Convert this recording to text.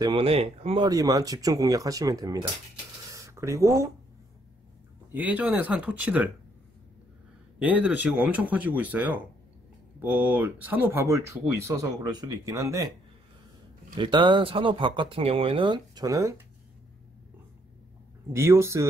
때문에 한 마리만 집중 공략하시면 됩니다. 그리고 예전에 산 토치들, 얘네들은 지금 엄청 커지고 있어요. 뭐 산호밥을 주고 있어서 그럴 수도 있긴 한데, 일단 산호밥 같은 경우에는 저는 니오스.